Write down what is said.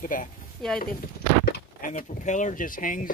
The back. Yeah, I did. And the propeller just hangs.